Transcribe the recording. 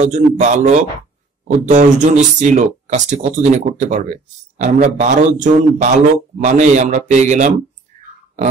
জন বালক ও 10 জন স্ত্রীলোক কাজটি কতদিনে করতে পারবে? আর আমরা 12 জন বালক মানেই আমরা পেয়ে গেলাম।